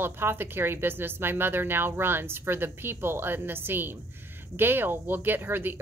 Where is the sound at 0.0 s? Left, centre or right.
Right.